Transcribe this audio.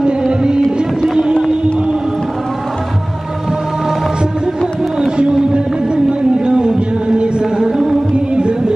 तेरी जबीं, सरफरोशों दर्दमंदों जानिसारों की।